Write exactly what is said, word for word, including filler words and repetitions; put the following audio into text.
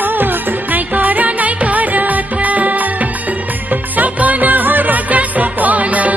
ନାଇଁ କର ନାଇଁ କର। ସପନ ରାଜା ସପନ।